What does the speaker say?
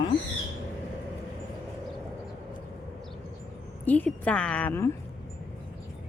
23.